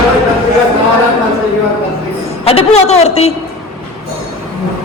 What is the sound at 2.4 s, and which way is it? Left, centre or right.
Speech, centre.